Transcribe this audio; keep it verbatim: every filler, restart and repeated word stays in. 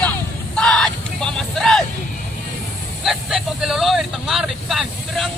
Taj pamasere. Lesse ko keloloi ri tengah rekan. Terang.